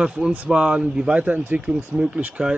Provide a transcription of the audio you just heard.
Für uns waren die Weiterentwicklungsmöglichkeiten.